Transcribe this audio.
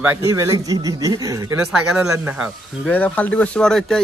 বাকী বেলেগ যি দি দি, কিন্তু চাইকেলৰ লাইট নাখাওঁ। এটা ফাল্টু কৰিছো বাৰু এতিয়া।